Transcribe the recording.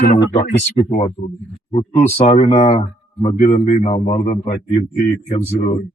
ಹುಟ್ಟು ಆಕಸ್ಮಿಕವಾದ್ದು. ಹುಟ್ಟು ಸಾವಿನ ಮಧ್ಯದಲ್ಲಿ ನಾವು ಮಾಡಿದಂತ ಕೀರ್ತಿ ಕೆಲಸಗಳು.